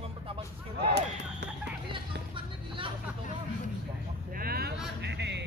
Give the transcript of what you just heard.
Pertama.